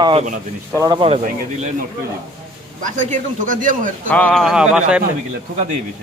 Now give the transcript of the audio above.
তলাটা পড়ে। ভেঙে দিলে নষ্ট হয়ে যাবে। বাসায় কি এরকম ধোকা দিয়ে? হ্যাঁ, বাসায় এমনি। থোকা দিয়ে।